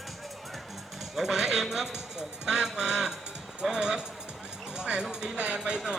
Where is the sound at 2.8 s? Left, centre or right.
Centre.